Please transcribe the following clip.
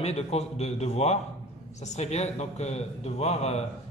De voir, ça serait bien donc de voir.